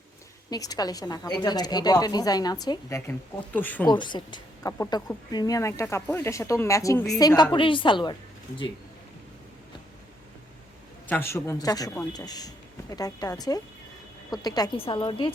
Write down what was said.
Next collection দেখাবো। Next এটা এটা দেখাবো আপু। একটা ডিজাইন আছে। দেখেন কত সুন্দর। কোট সেট, কাপড়টা খুব প্রিমিয়াম একটা কাপড়, এটার সাথেও ম্যাচিং সেম খুবই দারুণ। কাপড়েরই সালোয়ার। জি, 450 টাকা। 450। এটা একটা আছে, প্রত্যেকটা একই সালোয়ার দিয়ে।